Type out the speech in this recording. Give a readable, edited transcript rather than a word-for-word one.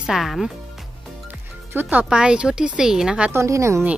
3ชุดต่อไปชุดที่4นะคะต้นที่1นี่